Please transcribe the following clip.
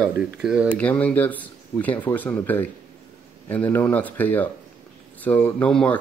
Out, dude. Gambling debts, we can't force them to pay. And they're known not to pay out. So no more.